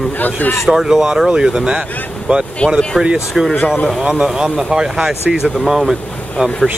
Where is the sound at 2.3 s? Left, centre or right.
Right.